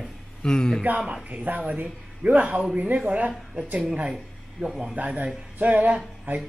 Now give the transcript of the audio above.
就加埋其他嗰啲。如果後邊呢個咧就淨係玉皇大帝，所以咧係。